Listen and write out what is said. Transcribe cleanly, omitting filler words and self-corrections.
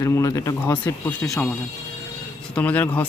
মূলত এটা ঘ সেট প্রশ্নের সমাধান। তো তোমরা যারা ঘ